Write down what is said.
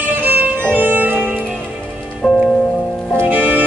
(no speech)